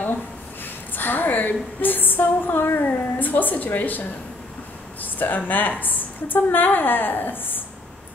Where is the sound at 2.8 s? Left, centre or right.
Left.